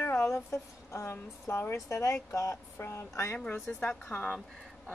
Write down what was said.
Are all of the flowers that I got from iamroses.com.